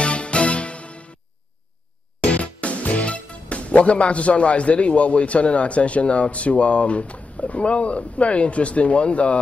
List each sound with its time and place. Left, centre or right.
0.0 s music: left
2.2 s speech: left